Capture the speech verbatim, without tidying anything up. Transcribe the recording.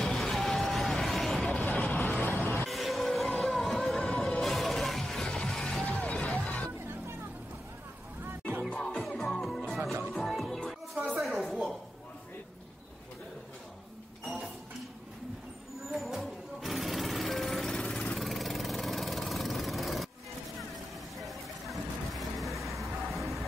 穿赛手服。